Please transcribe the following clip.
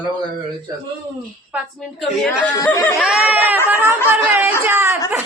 5 minute कमी आहे. ए, बरोबर वेळेच्या आत.